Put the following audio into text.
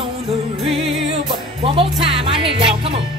On the river. One more time, I hear y'all. Come on.